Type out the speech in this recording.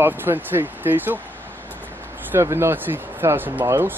520 diesel, just over 90,000 miles.